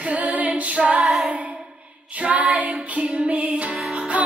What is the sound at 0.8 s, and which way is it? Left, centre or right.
Female singing, right.